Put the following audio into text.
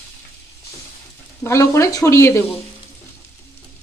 ভালো করে ছড়িয়ে দেব।